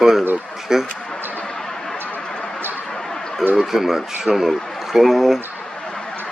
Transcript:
이렇게 맞춰 놓고.